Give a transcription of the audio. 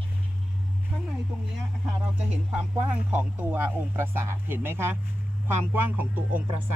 ข้างในตรงนี้ค่ะเราจะเห็นความกว้างของตัวองค์ปราสาทเห็นไหมคะ ความกว้างของตัวองค์ปราสาท